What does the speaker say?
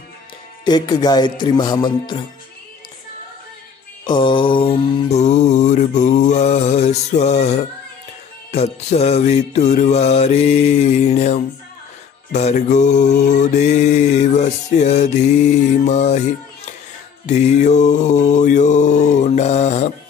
એક ગાયત્રી મહામંત્ર. ઓમ ભૂર્ભુવઃ સ્વઃ તત્સવિતુર્વરેણ્યં ભર્ગો દેવસ્ય ધીમહિ ધિયો યો નઃ.